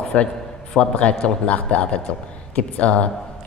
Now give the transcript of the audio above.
Vorbereitung, Nachbearbeitung. Gibt es